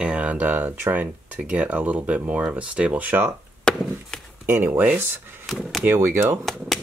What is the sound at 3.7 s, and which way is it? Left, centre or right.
Chop, centre.